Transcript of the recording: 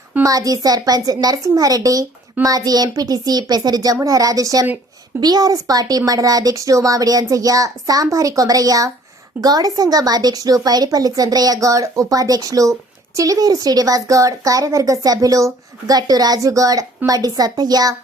మాజీ సర్పంచ్ నరసింహారెడ్డి, మాజీ MPTC Pesari Jamuna Rajesham, BRS party మండల అధ్యక్షుడు మామిడి అంజయ్య, సాంబారి కొమరయ్య, గౌడ సంఘం అధ్యక్షుడు పైడిపల్లి చంద్రయ్య గౌడ్, ఉపాధ్యక్షులు చిలివేరు శ్రీనివాస్ గౌడ్, కార్యవర్గ సభ్యులు గట్టు రాజుగౌడ్, మడ్డి సత్తయ్య,